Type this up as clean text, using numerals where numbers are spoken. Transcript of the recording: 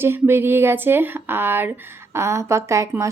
বেরিয়ে গেছে আর পাক্কা এক মাস।